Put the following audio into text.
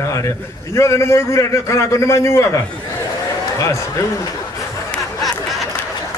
Harĩa inyuothe nĩ mũiguire Karango nĩ manyuaga. Bas rĩu.